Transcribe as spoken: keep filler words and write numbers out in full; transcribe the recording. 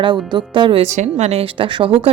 উদ্যোক্তা রয়েছেন, মানে তার সহকারী।